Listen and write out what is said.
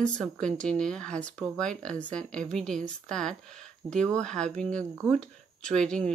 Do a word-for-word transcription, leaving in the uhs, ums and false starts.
Subcontinent has provided us an evidence that they were having a good trading.